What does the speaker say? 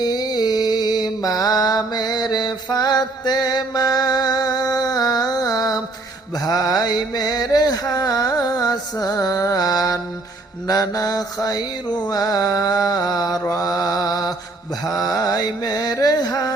মা মেরে ফাতেমা, ভাই মেরে হাসান, নানা খাইরুয়ারা, ভাই মেরে।